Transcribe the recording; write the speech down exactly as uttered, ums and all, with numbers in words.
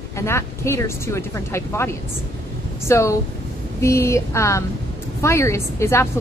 And that caters to a different type of audience. So the um, fire is, is absolutely